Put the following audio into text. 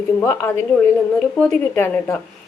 അതിന്റെ ഉള്ളിൽ നിന്നൊരു പൊതി കിട്ടാണ് കേട്ടോ.